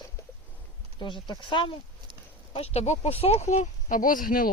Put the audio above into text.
Тоже так само. Бачите, або посохло, або згнило.